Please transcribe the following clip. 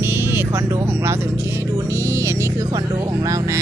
นี่คอนโดของเราเดี๋ยวชี้ให้ดูนี่อันนี้คือคอนโดของเรานะ